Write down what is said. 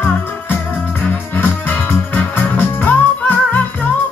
Over and over.